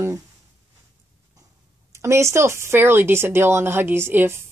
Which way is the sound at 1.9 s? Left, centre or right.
Right.